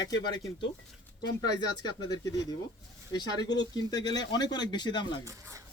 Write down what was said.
একেবারে কিন্তু কম প্রাইসে আজকে আপনাদেরকে দিয়ে দিব। এই শাড়িগুলো কিনতে গেলে অনেক অনেক বেশি দাম লাগে।